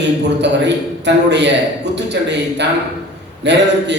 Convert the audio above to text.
பொறுத்தவரை தன்னுடைய குத்துச்சண்டையைத்தான் நிறைவேற்றி.